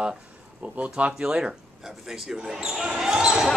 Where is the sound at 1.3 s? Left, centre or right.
Centre.